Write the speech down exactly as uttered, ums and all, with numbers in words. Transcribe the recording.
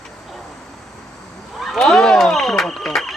우와, 들어갔다.